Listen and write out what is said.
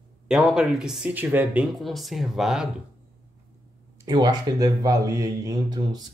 É um aparelho que, se tiver bem conservado, eu acho que ele deve valer aí entre uns